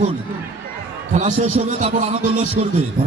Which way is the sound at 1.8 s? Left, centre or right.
Right.